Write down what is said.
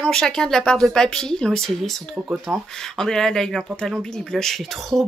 Chacun de la part de papy. Ils l'ont essayé, ils sont trop contents. Andrea, elle a eu un pantalon Billie Blush, il est trop